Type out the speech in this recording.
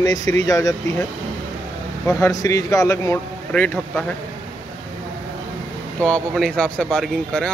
नई सीरीज आ जाती है और हर सीरीज का अलग रेट होता है, तो आप अपने हिसाब से बार्गेनिंग करें।